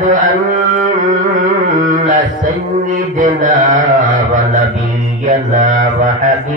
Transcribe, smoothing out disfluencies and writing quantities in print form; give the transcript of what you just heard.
أن سيدنا ونبينا وحبيبنا.